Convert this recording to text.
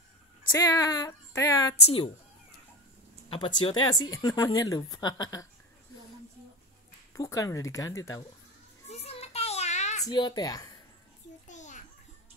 Cea Tea Cio. Apa Cio Tea sih namanya, lupa. Bukan, udah diganti tahu. Cio Tea. Cio Tea.